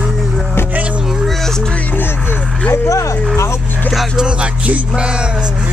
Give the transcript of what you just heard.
That's a real street nigga. Hey, bro, I hope you got yours. I keep mine.